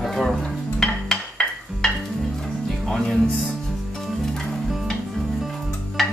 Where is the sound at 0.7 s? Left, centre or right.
Centre.